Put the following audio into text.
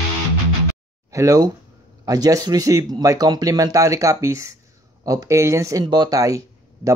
Hello, I just received my complimentary copies of Aliens in Bowtie, The